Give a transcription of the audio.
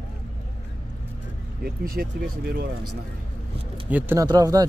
77 bersa berib yuboramiz. 7 atrofida.